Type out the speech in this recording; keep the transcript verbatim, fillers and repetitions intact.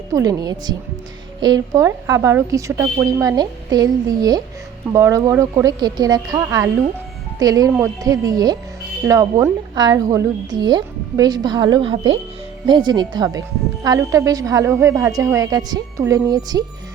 তুলে নিয়েছি। এরপর আবারও কিছুটা পরিমাণে তেল দিয়ে বড় বড় করে কেটে রাখা আলু তেলের মধ্যে দিয়ে লবণ আর হলুদ দিয়ে বেশ ভালোভাবে ভেজে নিতে হবে। আলুটা বেশ ভালোভাবে ভাজা হয়ে গেছে, তুলে নিয়েছি।